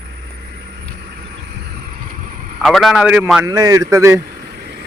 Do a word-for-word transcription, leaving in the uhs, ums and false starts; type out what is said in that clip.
അവിടാണ് അവർ മണ്ണ് എടുത്തത്.